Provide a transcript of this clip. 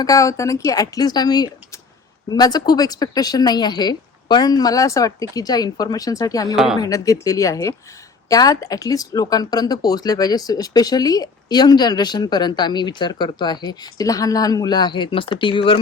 काय होतं ना की ॲटलिस्ट आम्ही, माझं खूप एक्सपेक्टेशन नाही आहे, पण मला असं वाटतं की ज्या इन्फॉर्मेशनसाठी आम्ही एवढी मेहनत घेतलेली आहे त्यात ॲटलिस्ट लोकांपर्यंत पोहोचले पाहिजे, स्पेशली यंग जनरेशनपर्यंत आम्ही विचार करतो आहे. जे लहान लहान मुलं आहेत, मस्त टीव्हीवर.